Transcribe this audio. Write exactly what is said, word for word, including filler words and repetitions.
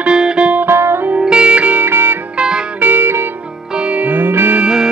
And in